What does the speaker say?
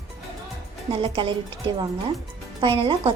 நல்லா கிளறி விட்டுட்டே வாங்க. ஃபைனலாக.